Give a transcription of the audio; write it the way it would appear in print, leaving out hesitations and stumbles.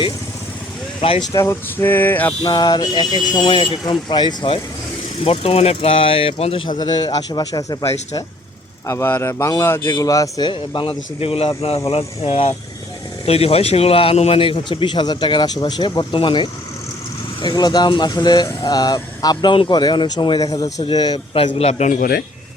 প্রাইসটা হচ্ছে আপনার এক এক সময় এক এক রকম প্রাইস হয়। বর্তমানে প্রায় 50,000-এর আশেপাশে আছে প্রাইসটা। আবার বাংলা যেগুলো আছে, বাংলাদেশে যেগুলো আপনার হলার তৈরি হয়, সেগুলো আনুমানিক হচ্ছে 20,000 টাকার আশেপাশে বর্তমানে। এগুলো দাম আসলে আপ ডাউন করে, অনেক সময় দেখা যাচ্ছে যে প্রাইসগুলো আপ ডাউন করে।